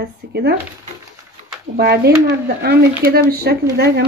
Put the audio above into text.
بس كده. وبعدين هبدأ اعمل كده بالشكل ده يا جماعة.